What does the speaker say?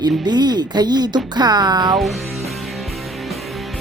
อินดี้ขยี้ทุกข่าว